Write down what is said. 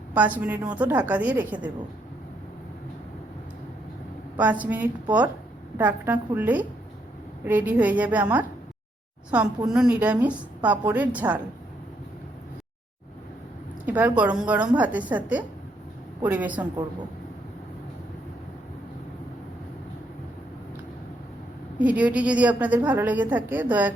5 minute মতো ঢাকা দিয়ে রেখে দেব। 5 মিনিট পর ঢাকনা খুললেই রেডি হয়ে যাবে আমার সম্পূর্ণ নিরামিষ পাঁপড়ের ঝাল। এবার গরম গরম ভাতের সাথে পরিবেশন করব। ভিডিওটি যদি আপনাদের ভালো লেগে থাকে দয়া